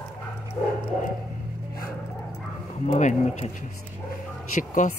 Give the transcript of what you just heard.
Como ven, muchachos? Chicos.